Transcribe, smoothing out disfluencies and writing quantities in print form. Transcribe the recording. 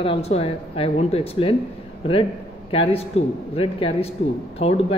Also I want to explain. Red carries 2, red carries 2. Third.